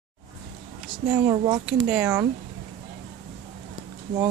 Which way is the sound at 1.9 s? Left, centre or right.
Centre.